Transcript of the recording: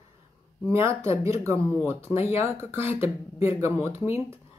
Мята бергамотная, какая-то бергамот mint.